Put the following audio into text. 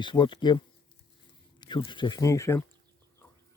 Słodkie, ciut wcześniejsze.